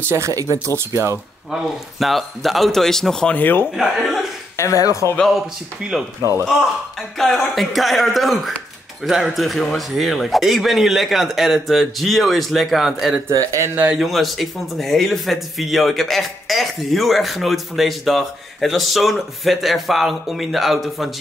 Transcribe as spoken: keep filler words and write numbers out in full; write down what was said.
Zeggen, ik ben trots op jou. Waarom? Nou, de auto is nog gewoon heel. Ja, eerlijk? En we hebben gewoon wel op het circuit lopen knallen. Oh, en keihard. En keihard ook. We zijn weer terug, jongens. Heerlijk. Ik ben hier lekker aan het editen. Gio is lekker aan het editen. En uh, jongens, ik vond het een hele vette video. Ik heb echt, echt heel erg genoten van deze dag. Het was zo'n vette ervaring om in de auto van Gio